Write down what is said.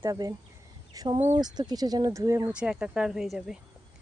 সমস্ত কিছু যেন ধুয়ে মুছে একাকার হয়ে যাবে।